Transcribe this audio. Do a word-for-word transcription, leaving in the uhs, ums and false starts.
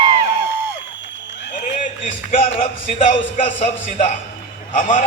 अरे, जिसका रब सीधा उसका सब सीधा. हमारा.